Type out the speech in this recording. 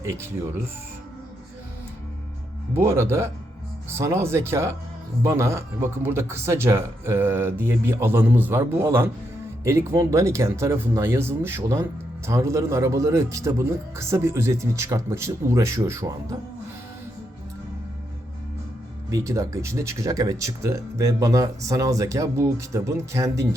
Ekliyoruz. Bu arada sanal zeka bana, bakın burada kısaca diye bir alanımız var. Bu alan Erich von Däniken tarafından yazılmış olan Tanrıların Arabaları kitabının kısa bir özetini çıkartmak için uğraşıyor şu anda. Bir iki dakika içinde çıkacak. Evet, çıktı ve bana sanal zeka bu kitabın kendince